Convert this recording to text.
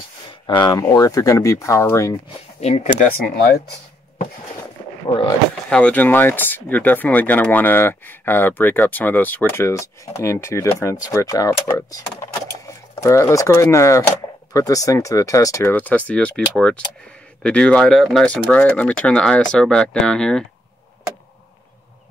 Or if you're going to be powering incandescent lights or like halogen lights, you're definitely going to want to break up some of those switches into different switch outputs. But let's go ahead and put this thing to the test here. Let's test the USB ports. They do light up nice and bright. Let me turn the ISO back down here.